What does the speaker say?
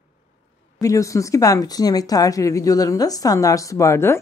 Biliyorsunuz ki ben bütün yemek tarifleri videolarımda standart su bardağı.